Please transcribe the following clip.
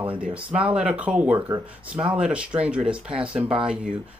In there. Smile at a coworker. Smile at a stranger that's passing by you.